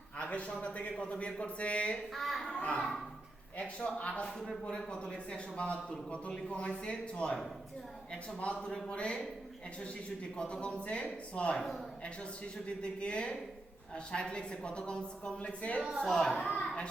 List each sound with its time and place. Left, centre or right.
0.2 s a sound: left
0.5 s speech: left
2.1 s a child's voice: centre
2.6 s speech: left
4.3 s a child's voice: centre
4.9 s speech: left
8.4 s speech: left
8.7 s a child's voice: centre
10.3 s speech: centre
12.6 s speech: left
16.0 s a child's voice: centre
16.5 s a woman's voice: left